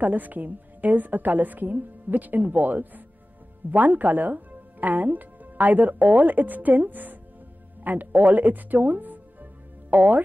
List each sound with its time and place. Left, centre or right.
0.0 s speech: right